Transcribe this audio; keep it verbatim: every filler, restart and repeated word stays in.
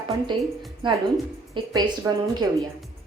आपण ते घालून एक पेस्ट बनवून घेऊया.